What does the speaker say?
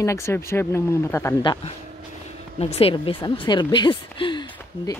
Nag-serve-serve ng mga matatanda. Nag-service. Ano service? Hindi.